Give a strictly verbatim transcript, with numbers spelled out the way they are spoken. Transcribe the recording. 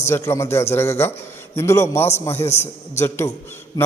జట్ల మధ్య జరగగా, ఇందులో మాస్ మహేష్ జట్టు.